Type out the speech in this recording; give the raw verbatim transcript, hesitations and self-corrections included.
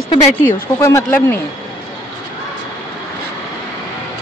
पे बैठी है, उसको कोई मतलब नहीं है।